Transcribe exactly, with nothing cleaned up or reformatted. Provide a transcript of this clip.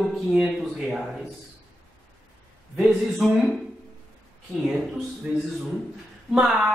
quinhentos reais, vezes um, quinhentos vezes um, mais